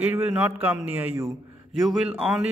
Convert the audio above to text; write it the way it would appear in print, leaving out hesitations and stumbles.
It will not come near you. You will only